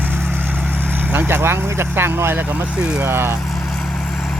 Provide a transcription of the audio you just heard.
หลังจากวางมือจากสร้างน้อยแล้วก็มาซื้อ